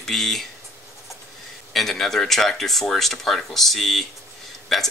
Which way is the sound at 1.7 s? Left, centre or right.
Centre.